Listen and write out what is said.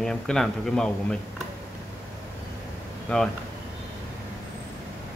Anh em cứ làm theo cái màu của mình. Rồi.